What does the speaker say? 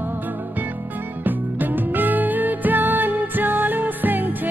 Manu dan ja lungseng hte